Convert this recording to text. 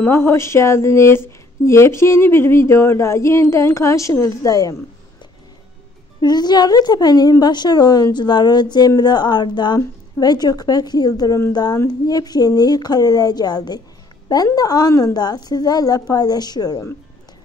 Hoş geldiniz. Yepyeni bir videoyla yeniden karşınızdayım. Rüzgarlı Tepe'nin başrol oyuncuları Cemre Arda ve Gökberk Yıldırım'dan yepyeni kareler geldi. Ben de anında sizlerle paylaşıyorum.